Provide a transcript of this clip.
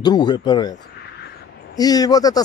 Друге перед. И вот эта.